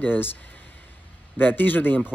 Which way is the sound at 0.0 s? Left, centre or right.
Left.